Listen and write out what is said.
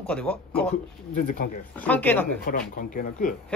かでは全然関係ないです。関係なく。カラーも関係なく。